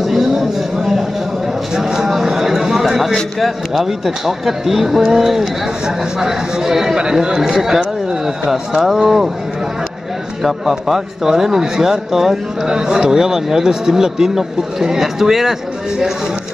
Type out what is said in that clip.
Está más chica. Gaby, te toca a ti, güey. Mira, pinche cara de retrasado. Capapax, te va a denunciar, te voy a banear de Steam Latino, puto. Ya estuvieras.